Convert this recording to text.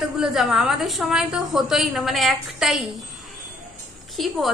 এতগুলো জামা আমাদের সময় তো হতোই না, মানে একটাই, কি বল।